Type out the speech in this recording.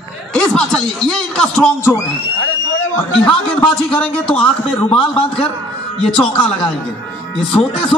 इस बार चलिए, ये इनका स्ट्रॉन्ग जोन है और यहाँ गेंदबाजी करेंगे तो आंख में रुमाल बांधकर ये चौका लगाएंगे। ये सोते।